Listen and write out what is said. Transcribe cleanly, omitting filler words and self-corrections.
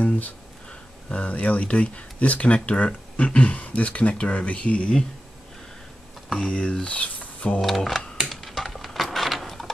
The LED. This connector over here is for